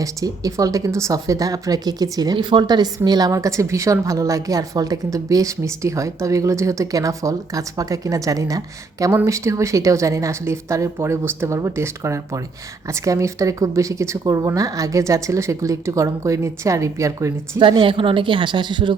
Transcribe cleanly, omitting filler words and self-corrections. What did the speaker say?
আসছি। এই ফলটা কিন্তু সফেদা, আপনারা কে কে চিনেন? এই ফলটার স্মেল আমার কাছে ভীষণ ভালো লাগে, আর ফলটা কিন্তু বেশ মিষ্টি হয়। তবে এগুলো যেহেতু কেনা ফল, গাছ পাকা কিনা জানি না, কেমন মিষ্টি হবে সেটাও জানি না। আসলে ইফতারের পরে বুঝতে পারবো, টেস্ট করার পরে। আজকে আমি ইফতারে খুব বেশি কিছু করব না, আগে যা ছিল সেগুলো একটু গরম করে নিচ্ছি আর রিপেয়ার করে নিচ্ছি। জানি এখন অনেকে হাসাহাসি শুরু।